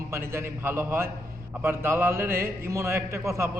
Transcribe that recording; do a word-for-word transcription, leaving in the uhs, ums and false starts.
Company জানি ভালো হয়। আবার দালালের এমন একটা কথা।